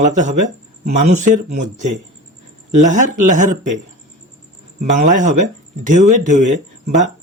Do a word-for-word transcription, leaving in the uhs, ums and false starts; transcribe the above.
বাংলাতে হবে মানুষের মধ্যে। লহর লহর পে, বাংলায় হবে ঢেউয়ে ঢেউয়ে বা।